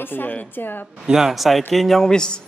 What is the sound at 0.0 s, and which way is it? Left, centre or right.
Speech, left.